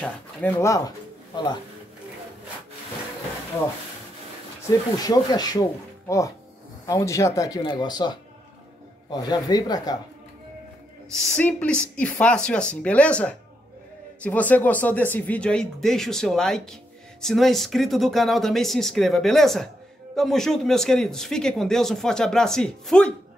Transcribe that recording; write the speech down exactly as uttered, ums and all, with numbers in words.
Tá vendo lá, ó? Ó lá. Ó. Você puxou que é show. Ó. Aonde já tá aqui o negócio, ó. Ó, já veio pra cá. Simples e fácil assim, beleza? Se você gostou desse vídeo aí, deixa o seu like. Se não é inscrito do canal também, se inscreva, beleza? Tamo junto, meus queridos. Fiquem com Deus, um forte abraço e fui!